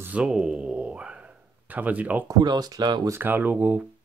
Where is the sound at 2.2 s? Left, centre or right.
Right.